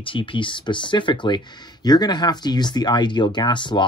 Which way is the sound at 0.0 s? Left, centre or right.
Centre.